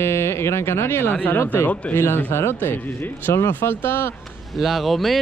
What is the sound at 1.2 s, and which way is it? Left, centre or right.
Speech, left.